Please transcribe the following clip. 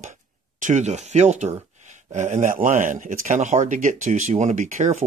To the filter in that line. It's kind of hard to get to, so you want to be careful.